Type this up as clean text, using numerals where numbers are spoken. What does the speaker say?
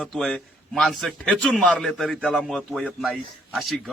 महत्व आहे. माणसं ठेचून मारले तरी त्याला महत्व येत नाही अशी.